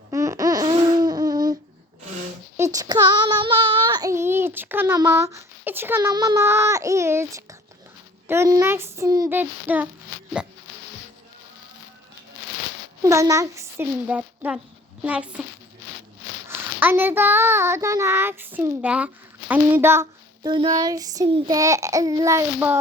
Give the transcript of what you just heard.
İç kanama, iç kanama, iç kanama, iç kanama. Dönersin de dönersin de dönersin. Anne da dönersin de, anne da dönersin de eller.